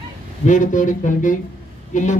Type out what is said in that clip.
வீடு தேடி கல்வி, இல்லம்.